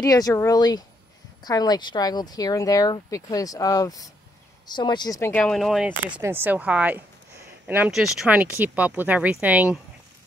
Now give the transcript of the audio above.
Videos are really kind of like straggled here and there because of so much has been going on. It's just been so hot, and I'm just trying to keep up with everything.